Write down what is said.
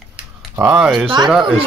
Ah, ese era.